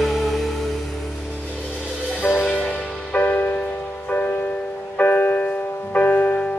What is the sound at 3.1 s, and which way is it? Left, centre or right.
Music, left.